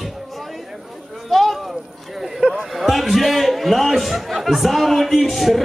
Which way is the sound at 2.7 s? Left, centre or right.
Centre.